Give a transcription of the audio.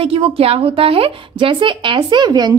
कि वो क्या होता है। जैसे ऐसे व्यंजन।